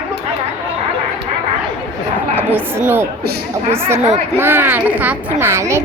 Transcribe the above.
อาบุสนุกอาบุสนุกมากนะครับ ที่หมาเล่น